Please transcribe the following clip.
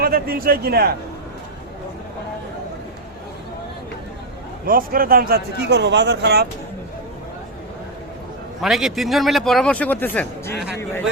আমাদের 300 কিনা লস করে দাম চাচ্ছি, কি করবো, বাজার খারাপ। মানে কি তিনজন মিলে পরামর্শ করতেছেন?